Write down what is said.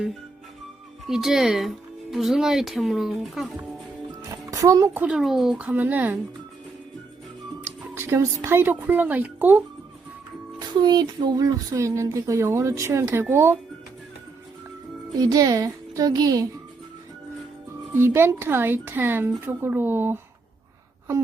이제 무슨 아이템으로 가볼까? Promo code로 가면은 지금 스파이더 콜라가 있고 투잇 로블록스에 있는데 이거 영어로 치면 되고, 이제 저기 이벤트 아이템 쪽으로.